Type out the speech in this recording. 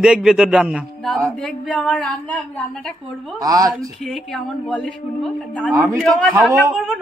দেখবে তোর রান্না। দাদু দেখবে আমার রান্না, আমি রান্নাটা করবো, দাদু খেয়ে কেমন বলে শুনবো। দাদু আমি তো খাবো। করবো।